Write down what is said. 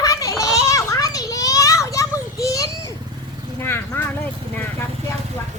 ว่าไหนแล้วว่าไหนแล้วอย่าเพิ่งกิน ปีหน้ามาเลยปีหน้า จำแก้วสวด